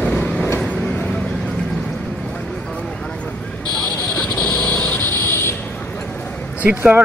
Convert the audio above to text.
Seat cover.